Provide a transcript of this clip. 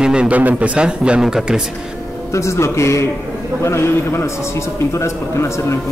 Tiene en dónde empezar, ya nunca crece. Entonces lo que, bueno, yo dije, bueno, si se hizo pinturas, ¿por qué no hacerlo en